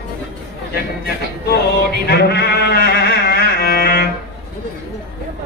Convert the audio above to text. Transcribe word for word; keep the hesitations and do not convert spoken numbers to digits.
సంతోషినః.